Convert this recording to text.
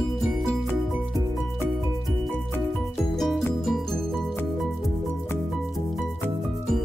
(no speech)